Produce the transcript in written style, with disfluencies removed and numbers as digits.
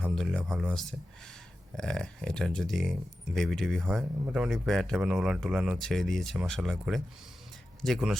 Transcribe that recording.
আলহামদুলিল্লাহ ভালো আছে। এটার যদি বেবি টেবি হয় মোটামুটি প্যাট এবং ওলান টোলানও ছেড়ে দিয়েছে মাশাআল্লাহ করে। যে কোনো।